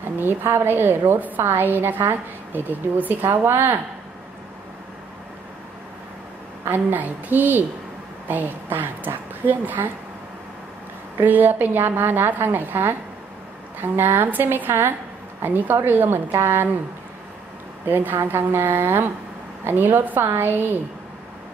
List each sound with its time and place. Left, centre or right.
0.2 s a woman's voice: right
6.6 s a woman's voice: right
11.2 s a woman's voice: right
16.3 s a woman's voice: right
17.8 s a woman's voice: right
20.2 s a woman's voice: right